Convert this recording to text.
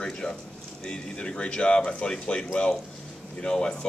Great job. He did a great job. I thought he played well. You know, I thought.